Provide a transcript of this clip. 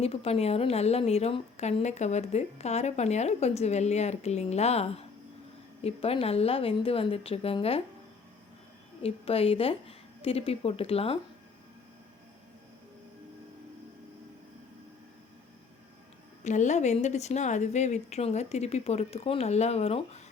இனிப்பு பணியாரம் நல்லா நிறம் கண்ணை கவருது. கார பணியாரம் கொஞ்சம் வெள்ளையாக இருக்குது இல்லைங்களா? இப்போ நல்லா வெந்து வந்துட்டுருக்காங்க. இப்போ இதை திருப்பி போட்டுக்கலாம். நல்லா வெந்துடுச்சுன்னா அதுவே விட்டுருங்க. திருப்பி போடுறதுக்கும் நல்லா வரும்.